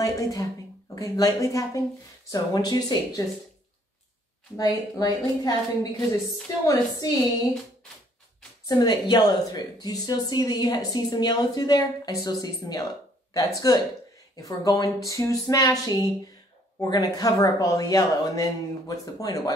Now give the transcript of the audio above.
Lightly tapping, okay, lightly tapping. So I want you to see, just lightly tapping, because I still want to see some of that yellow through. Do you still see that you see some yellow through there? I still see some yellow. That's good. If we're going too smashy, we're going to cover up all the yellow, and then what's the point of why